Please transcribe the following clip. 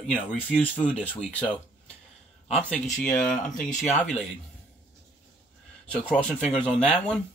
You know, refused food this week. So I'm thinking she ovulated. So crossing fingers on that one.